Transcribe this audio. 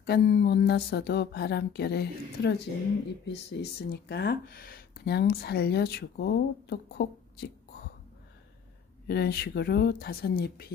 약간 못났어도 바람결에 흐트러진 잎일 수 있으니까 그냥 살려주고 또 콕 찍고 이런 식으로 다섯 잎이.